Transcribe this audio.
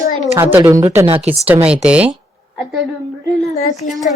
అతడుండుట నాకిష్టమైతే. అతడుండుట నాకు.